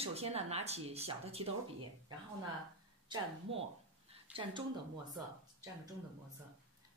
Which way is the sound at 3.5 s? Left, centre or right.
Centre.